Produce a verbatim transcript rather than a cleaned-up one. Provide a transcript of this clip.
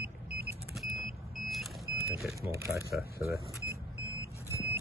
It gets more closer to the.